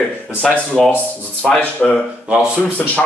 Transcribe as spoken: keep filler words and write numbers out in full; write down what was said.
Das heißt, du rauchst so zwei, äh, rauchst fünfzehn.